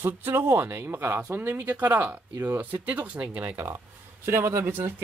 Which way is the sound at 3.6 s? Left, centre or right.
Right.